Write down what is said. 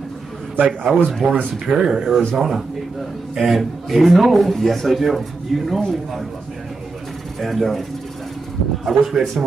Like, I was born in Superior, Arizona, and You know. Yes, I do. You know. And I wish we had someone.